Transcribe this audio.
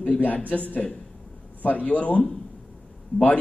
Will be adjusted for your own body.